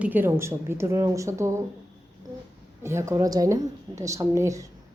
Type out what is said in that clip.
দিকের অংশ, ভিতরের অংশ তো ইয়া করা যায় না, এটা সামনের।